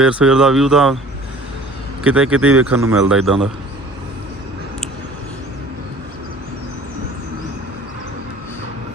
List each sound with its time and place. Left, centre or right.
0.0 s a man's voice: centre
2.0 s a man's voice: centre